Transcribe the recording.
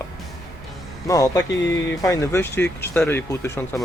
No, taki fajny wyścig, 4,5 tysiąca.